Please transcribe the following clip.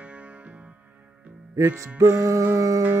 It's boom.